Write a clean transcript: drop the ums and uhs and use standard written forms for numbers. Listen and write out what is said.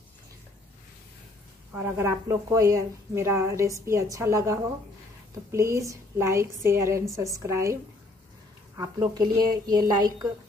और अगर आप लोग को ये मेरा रेसिपी अच्छा लगा हो तो please like, share and subscribe. आप लोग के लिए ये लाइक।